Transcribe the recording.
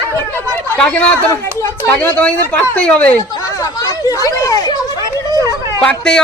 কাকিমা, তোমার কিন্তু পারতেই হবে, পারতেই।